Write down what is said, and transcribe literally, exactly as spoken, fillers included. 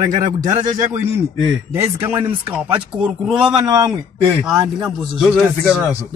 Rangara kudhara chachako inini Eh. ndaizikanwa nemusikawa pachikoro, kurova vana vamwe. Eh. Ah, ndingambozozvikanwa nazvo.